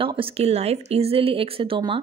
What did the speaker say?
उसकी life easily 1 से 2 माह।